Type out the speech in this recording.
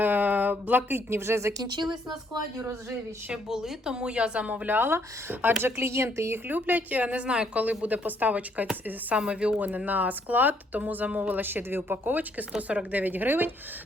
Блакитні вже закінчились на складі, рожеві ще були, тому я замовляла, адже клієнти їх люблять. Не знаю, коли буде поставочка саме Віони на склад, тому замовила ще дві упаковочки, 149 гривень.